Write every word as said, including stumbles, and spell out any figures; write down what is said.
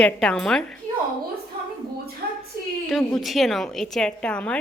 চেয়ারটা আমার। কি অবস্থা, আমি গোছাচ্ছি। তুমি গুছিয়ে নাও, এই চেয়ারটা আমার।